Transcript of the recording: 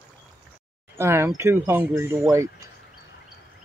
I am too hungry to wait.